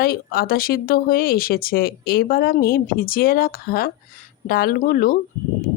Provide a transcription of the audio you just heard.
আধা সিদ্ধ হয়ে এসেছে। এবার আমি ভিজিয়ে রাখা ডালগুলো।